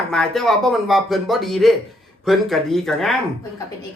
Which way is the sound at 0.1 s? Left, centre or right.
Centre.